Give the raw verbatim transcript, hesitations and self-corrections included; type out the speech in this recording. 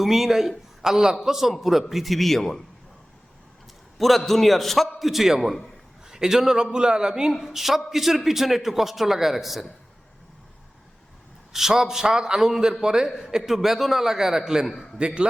তুমি নাই। আল্লাহর কসম, পুরো পৃথিবী এমন, পুরা দুনিয়ার সব কিছুই এমন। এই জন্য রাব্বুল আলামিন সব কিছুর পিছনে একটু কষ্ট লাগায় রাখছেন। সব স্বাদ আনন্দের পরে একটু বেদনা লাগায় রাখলেন। দেখলাম।